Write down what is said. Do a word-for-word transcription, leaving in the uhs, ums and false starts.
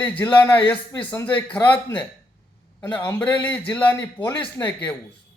જિલ્લાના એસપી સંજય ખરાતને અને અમરેલી જિલ્લાની પોલીસને કહેવું છે.